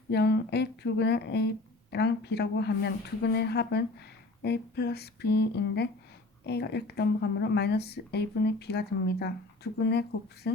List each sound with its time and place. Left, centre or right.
0.1 s speech: left